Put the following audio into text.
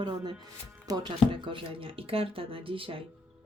Korony po czakrę korzenia. I karta na dzisiaj.